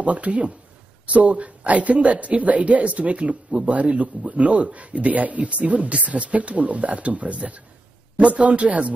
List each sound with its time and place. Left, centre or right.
0.0 s speech: right